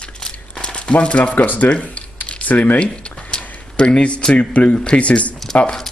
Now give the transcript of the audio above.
One thing I forgot to do, silly me, bring these two blue pieces up.